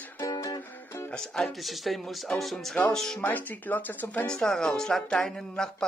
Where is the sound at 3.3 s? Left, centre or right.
Left.